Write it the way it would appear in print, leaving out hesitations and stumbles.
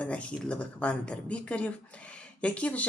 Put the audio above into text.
Винахідливих вандербікерів, які вже